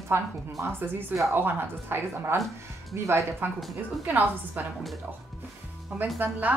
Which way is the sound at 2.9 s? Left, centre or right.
Right.